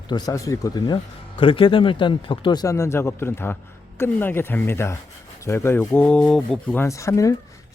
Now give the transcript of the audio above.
벽돌 쌓을 수 있거든요. 그렇게 되면 일단 벽돌 쌓는 작업들은 다 끝나게 됩니다. 저희가 요거 뭐 불과 한 3일?